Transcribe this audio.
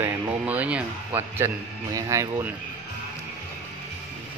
Về mẫu mới nha, quạt trần 12V này.